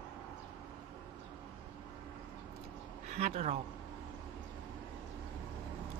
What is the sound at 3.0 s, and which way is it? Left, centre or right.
Speech, right.